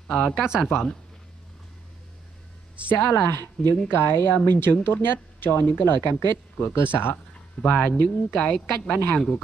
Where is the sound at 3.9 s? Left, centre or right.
Left.